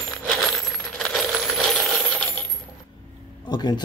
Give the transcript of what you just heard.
Okay.